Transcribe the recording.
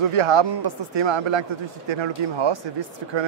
Also wir haben, was das Thema anbelangt, natürlich die Technologie im Haus. Ihr wisst, wir können